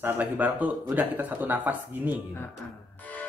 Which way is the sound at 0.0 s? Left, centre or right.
Right.